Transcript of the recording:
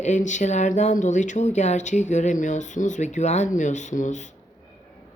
Endişelerden dolayı çoğu gerçeği göremiyorsunuz ve güvenmiyorsunuz.